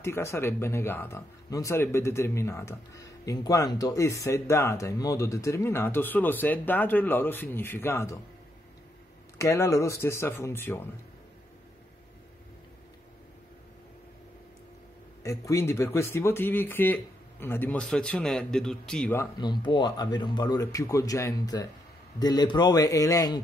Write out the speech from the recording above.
Sarebbe negata, non sarebbe determinata, in quanto essa è data in modo determinato solo se è dato il loro significato, che è la loro stessa funzione. È quindi per questi motivi che una dimostrazione deduttiva non può avere un valore più cogente delle prove.